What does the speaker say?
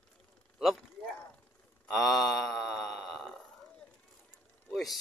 Lep. Ah. Wih.